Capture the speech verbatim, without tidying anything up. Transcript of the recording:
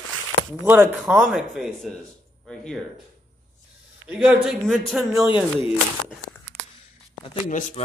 What a comic face is. Right here. You gotta take ten million of these. I think Miss Brown.